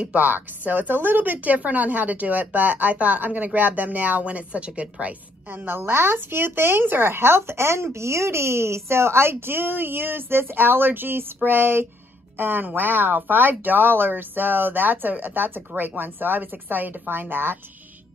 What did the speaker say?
Box. So it's a little bit different on how to do it, but I thought I'm going to grab them now when it's such a good price. And the last few things are health and beauty. So I do use this allergy spray, and wow, $5. So that's a great one. So I was excited to find that.